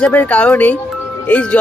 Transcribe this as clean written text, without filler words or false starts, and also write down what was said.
কারণে এই।